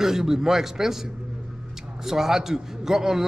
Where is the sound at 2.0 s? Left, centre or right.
Centre.